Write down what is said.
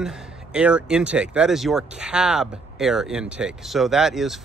Air intake, that is your cab air intake. So that is